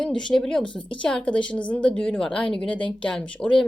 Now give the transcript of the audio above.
Düşünebiliyor musunuz? İki arkadaşınızın da düğünü var. Aynı güne denk gelmiş. Oraya